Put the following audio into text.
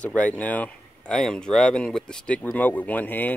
So right now, I am driving with the stick remote with one hand.